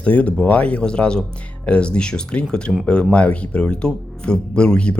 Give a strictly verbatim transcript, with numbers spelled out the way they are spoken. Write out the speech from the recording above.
Стою, добиваю його зразу, е, знищую скриньку, трим- е, маю гіперульту, беру гіпер.